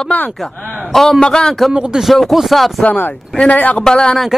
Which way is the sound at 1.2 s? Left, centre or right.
Centre.